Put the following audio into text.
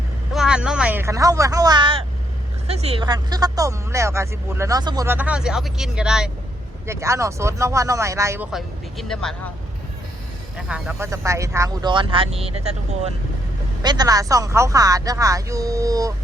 แต่ว่าหั่นหน่อไม้คันเฮาว่าคือสิคือข้าวต้มแล้วก็สิบูดแล้วเนาะสมมุติว่าถ้าเฮาสิเอาไปกินก็ได้ อยากจะเอาหน่อสดเนาะเพราะว่าหน่อไม้ไรบ่ค่อยได้กินเด้อบ้านเฮา นะคะเราก็จะไปทางอุดรธานีนะจ๊ะทุกคน เป็นตลาดส่องเขาขาดเด้อค่ะ อยู่